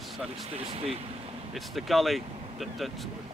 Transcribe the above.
And it's the gully that